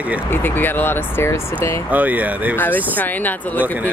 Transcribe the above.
You think we got a lot of stares today? Oh yeah, they were I was trying not to look at